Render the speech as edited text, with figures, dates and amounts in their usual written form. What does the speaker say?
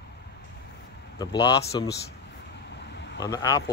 The blossoms on the apple